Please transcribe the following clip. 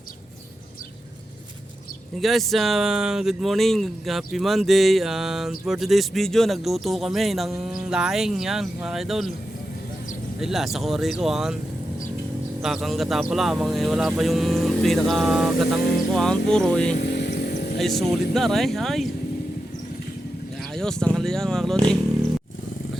Hey guys, good morning, happy Monday. And for today's video, nagluto kami ng laing yan, mga idol. Ay lasa ko rin ko, an. Kakanggata pala, mga wala pa yung pinakagatang ko, an, puro eh. Ay solid na, ray, ay. Ay, ayos, tanghalian mga kalodi.